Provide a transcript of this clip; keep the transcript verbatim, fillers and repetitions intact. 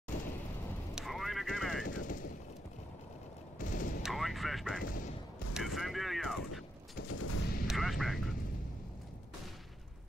Throwing a grenade. Throwing flashbang. Incendiary out. Flashbang.